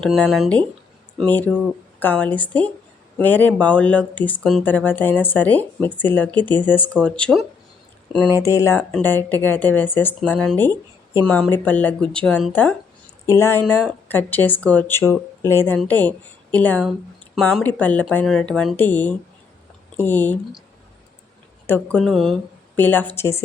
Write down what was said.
ఉంటున్నానండి. మీరు కావలిస్తే వేరే బౌల్లోకి తీసుకున్న తర్వాత అయినా సరే మిక్సీలోకి తీసేసుకోవచ్చు. నేనైతే ఇలా డైరెక్ట్గా అయితే వేసేస్తున్నానండి. ఈ మామిడి పళ్ళ గుజ్జు అంతా ఇలా అయినా కట్ చేసుకోవచ్చు, లేదంటే ఇలా మామిడి పళ్ళ పైన ఉన్నటువంటి ఈ తొక్కును పీల్ ఆఫ్ చేసి.